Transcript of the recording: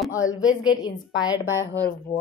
Always get inspired by her work.